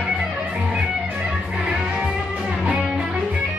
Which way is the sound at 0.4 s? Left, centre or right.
Centre.